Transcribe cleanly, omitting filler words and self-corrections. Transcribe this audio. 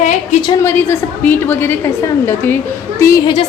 किचनमध्ये जसं पीठ वगैरे कसं आणलं, ती ती ह्याच्या.